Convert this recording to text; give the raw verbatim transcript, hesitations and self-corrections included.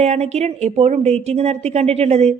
കിരൺ എപ്പോഴും ഡേറ്റിംഗ് നടത്തി കണ്ടിട്ടുള്ളത്.